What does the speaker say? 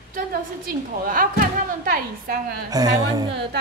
真的是进口的啊！看他们代理商啊，台湾的代。